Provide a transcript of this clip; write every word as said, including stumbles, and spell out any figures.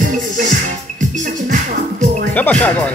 Vai baixar agora.